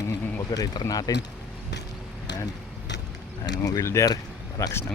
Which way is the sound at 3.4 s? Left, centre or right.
Left.